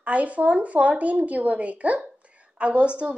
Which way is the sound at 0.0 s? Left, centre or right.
Right.